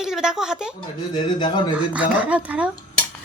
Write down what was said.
দেখো হাতে। দেখো না, দেখাও। দাঁড়াও দাঁড়াও।